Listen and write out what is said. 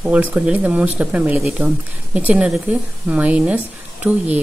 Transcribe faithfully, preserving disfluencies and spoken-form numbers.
Whole square சொல்லி இந்த மூணு ஸ்டெப் நம்ம எழுதிட்டோம். மிச்சம் என்ன இருக்குது? Minus two.